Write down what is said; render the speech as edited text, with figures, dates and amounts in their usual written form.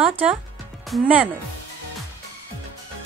Not a mammal.